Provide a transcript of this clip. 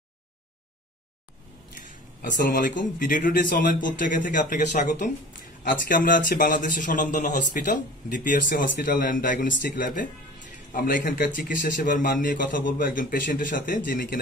আসসালামু আলাইকুম, BD today's online পত্রিকা থেকে আপনাকে স্বাগতম। আজকে আমরা আছি বাংলাদেশের স্বনামধন্য hospital DPRC hospital and diagnostic ল্যাবে। আমরা এখানকার চিকিৎসা সেবার মান নিয়ে কথা বলবো একজন পেশেন্টের সাথে, যিনি কিনা